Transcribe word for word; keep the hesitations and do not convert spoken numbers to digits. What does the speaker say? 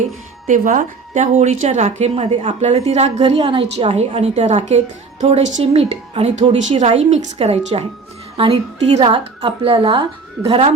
तेव्हा त्या होळीच्या राखेमध्ये आपल्याला ती राख घरी आणायची आहे आणि त्या राखेत थोडेसे मीठ आणि थोडीशी राई मिक्स करायची आहे आणि ती राख आपल्याला घरा.